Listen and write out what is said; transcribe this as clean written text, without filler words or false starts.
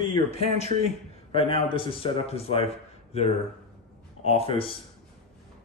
Your pantry. Right now, this is set up as like their office.